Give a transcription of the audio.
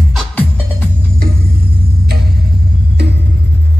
(no speech)